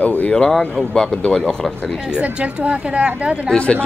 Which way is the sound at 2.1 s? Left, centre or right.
Right.